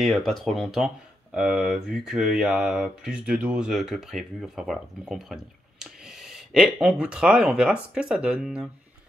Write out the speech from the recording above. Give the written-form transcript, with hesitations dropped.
Pas trop longtemps, vu qu'il y a plus de doses que prévu. Enfin voilà, vous me comprenez. Et on goûtera et on verra ce que ça donne.